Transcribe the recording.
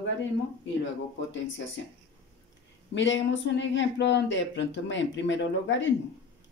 Logaritmo y luego potenciación. Miremos un ejemplo donde de pronto me den primero logaritmo.